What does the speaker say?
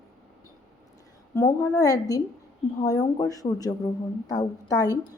মহালয়ার দিন ভয়ঙ্কর সূর্যগ্রহণ, তাই।